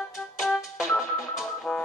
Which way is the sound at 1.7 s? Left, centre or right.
Centre.